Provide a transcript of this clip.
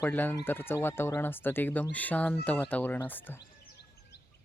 पडल्यानंतरचं वातावरण असतं ते एकदम शांत वातावरण असतं.